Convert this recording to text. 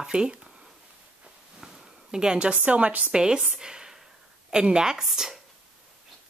Again, just so much space. And next,